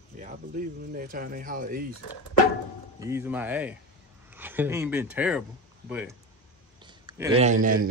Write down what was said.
Yeah, I believe when that time they holler easy. Easy my ass. It ain't been terrible, but it ain't nothing.